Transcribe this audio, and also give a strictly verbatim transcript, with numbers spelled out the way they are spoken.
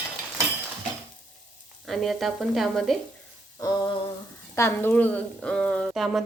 आणि आता आपण त्यामध्ये तांदूळ त्यामध्ये.